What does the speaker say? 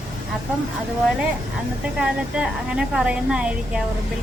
അപ്പം അതുപോലെ അന്നത്തെ കാലത്ത് അങ്ങനെ പറയുന്നതായിരിക്കാം ഉറുമ്പിൽ.